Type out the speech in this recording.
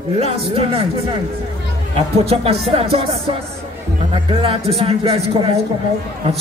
Last tonight, I put up a status and I'm glad to see you guys come out and.